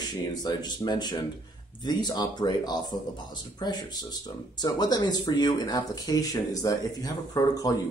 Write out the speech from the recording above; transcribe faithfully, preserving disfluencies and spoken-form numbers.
Machines that I just mentioned, these operate off of a positive pressure system. So what that means for you in application is that if you have a protocol you